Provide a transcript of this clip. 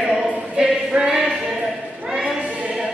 It's friendship, friendship.